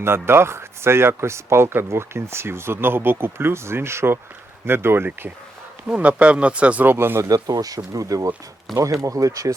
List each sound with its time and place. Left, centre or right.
0.0 s speech: right
5.9 s speech: centre
6.8 s speech: right
7.3 s speech: right